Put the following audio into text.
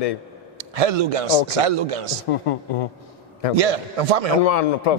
Helogans, saa Logans. Yeah, mfa me ho. Ɛno ano, Prof.